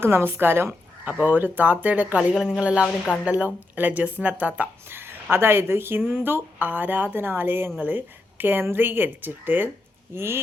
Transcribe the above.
നമസ്കാരം. അപ്പോൾ ഒരു താത്തയുടെ കളികൾ നിങ്ങളെല്ലാവരും കണ്ടല്ലോ അല്ലെ? ജസ്ന താത്ത. അതായത് ഹിന്ദു ആരാധനാലയങ്ങൾ കേന്ദ്രീകരിച്ചിട്ട് ഈ